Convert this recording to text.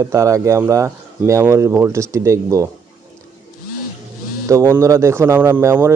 তার আগে আমরা মেমোরির ভোল্টেজটি দেখব। তো বন্ধুরা দেখুন, আমরা মেমোরি।